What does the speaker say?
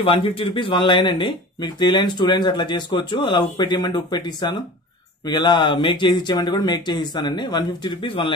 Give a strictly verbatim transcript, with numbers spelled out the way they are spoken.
One fifty rupees one line అండి. మీకు three lines two lines అట్లా చేసుకోవచ్చు. అలా హుక్ పెట్టిమంటే హుక్ పెట్టిస్తాను. మీకు ఎలా మేక్ చేసి ఇచ్చేయమంటే కూడా మేక్ చేసి ఇస్తానండి. One fifty rupees one line.